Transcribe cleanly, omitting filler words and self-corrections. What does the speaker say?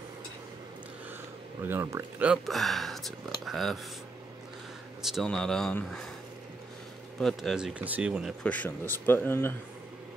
We're gonna bring it up to about half. It's still not on, but as you can see, when I push on this button,